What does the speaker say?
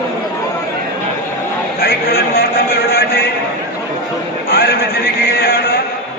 കൈക്കുളന്മാർ തമ്മിലുള്ള അടി ആരംഭിച്ചിരിക്കുകയാണ്.